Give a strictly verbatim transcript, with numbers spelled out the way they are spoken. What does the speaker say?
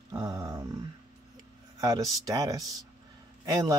Um, out of status. And last.